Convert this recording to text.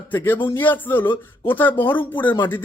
থেকে এবং নিয়ে আসতে হলো কোথায়? বহরমপুরের মাটিতে।